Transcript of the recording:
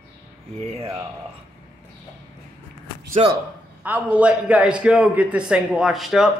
Yeah. So, I will let you guys go get this thing washed up.